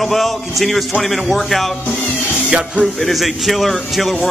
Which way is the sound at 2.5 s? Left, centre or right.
Right.